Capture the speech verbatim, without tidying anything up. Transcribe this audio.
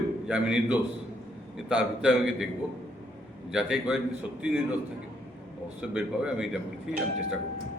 যে আমি নির্দোষ, তার ভিতরে আমাকে দেখবো, যাচাই করে যদি সত্যি নির্দোষ থাকে অবশ্যই বের পাবে। আমি এটা বলছি, আমি চেষ্টা করব।